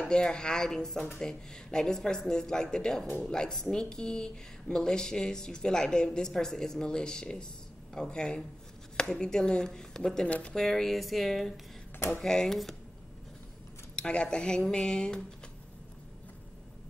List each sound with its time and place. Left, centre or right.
0.1 s speech: centre
13.9 s speech: centre